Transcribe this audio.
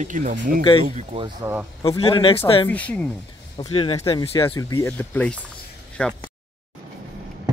Making a move Okay. though, because hopefully the next time fishing, man. Hopefully the next time you see us, we'll be at the place. Sharp.